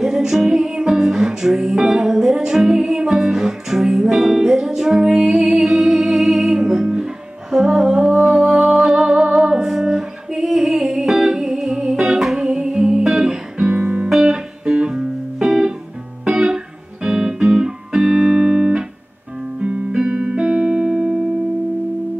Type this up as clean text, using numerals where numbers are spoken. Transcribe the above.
Little dream of, dream a little dream of, dream a little dream of me.